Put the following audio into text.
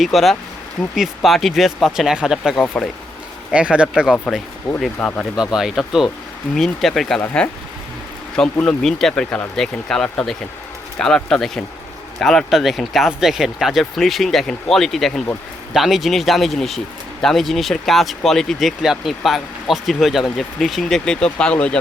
করা two piece party dress পাচ্ছেন 1000 টাকা অফারে, 1000 টাকা অফারে। ওরে বাবা রে বাবা, এটা তো মিন ট্যাপের কালার। হ্যাঁ, সম্পূর্ণ মিন ট্যাপের কালার। দেখেন কালারটা দেখেন, কালারটা দেখেন, কালারটা দেখেন, কাজ দেখেন, কাজের ফিনিশিং দেখেন, কোয়ালিটি দেখেন বোন। দামি জিনিস দামি জিনিসই, দামি জিনিসের কাজ কোয়ালিটি দেখলে আপনি অস্থির হয়ে যাবেন, যে ফিনিশিং দেখলেই তো পাগল হয়ে যাবেন।